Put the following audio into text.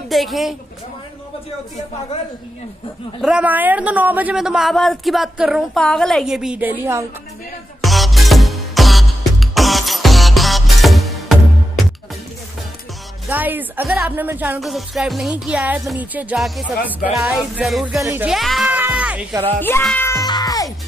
देखें रामायण तो 9 बजे, मैं तो महाभारत की बात कर रहा हूँ, पागल है ये भी दिल्ली हंक। गाइस अगर आपने मेरे चैनल को सब्सक्राइब नहीं किया है तो नीचे जाके सब्सक्राइब जरूर कर लीजिए। नहीं करा।